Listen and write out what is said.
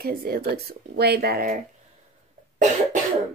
because it looks way better.